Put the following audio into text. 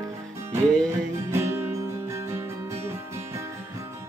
Yeah, you.